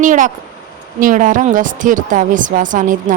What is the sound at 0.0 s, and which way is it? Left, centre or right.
A woman's voice, right.